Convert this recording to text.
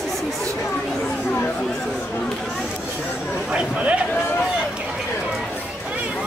Ses çıkıyor.